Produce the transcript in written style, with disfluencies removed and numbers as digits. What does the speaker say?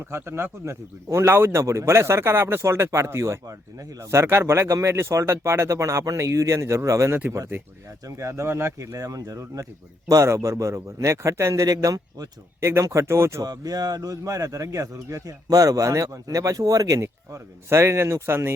ખાતર નાખવું જ નથી પડ્યું. હું લાવવું જ ન પડ્યું, ભલે સરકાર આપણે સોલ્ટ જ પાડતી હોય. પાડતી નહીં લાવવું. સરકાર ભલે ગમે એટલી સોલ્ટ જ પાડે તો પણ આપણને યુરિયાની જરૂર હવે નથી પડતી. પડી. આ ચમ કે આ દવા નાખી એટલે અમને જરૂર નથી પડી. બરોબર. ને ખર્ચાની અંદર એકદમ ઓછો. એકદમ ખર્ચો ઓછો. બે ડોઝ માર્યા ત્યારે 1100 રૂપિયા થયા. બરોબર, અને ને પાછું ઓર્ગેનિક. ઓર્ગેનિક. શરીરને નુકસાન નહીં.